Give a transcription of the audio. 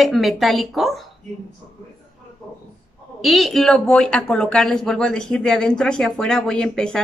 Metálico. Y lo voy a colocar, les vuelvo a decir, de adentro hacia afuera voy a empezar.